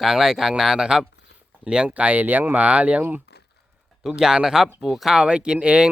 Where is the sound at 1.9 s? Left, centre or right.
Right.